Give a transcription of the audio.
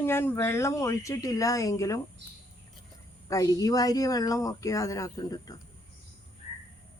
ഞാൻ വെള്ളം ഒഴിച്ചിട്ടില്ല എങ്കിലും കഴുകി വാരിയ വെള്ളമൊക്കെ അതിനകത്തുണ്ട് കേട്ടോ.